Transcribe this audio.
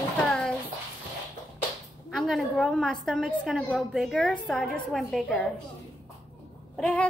Because I'm gonna grow, my stomach's gonna grow bigger, so I just went bigger. But it has